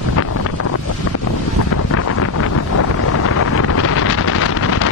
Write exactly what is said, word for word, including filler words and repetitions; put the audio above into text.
(no speech)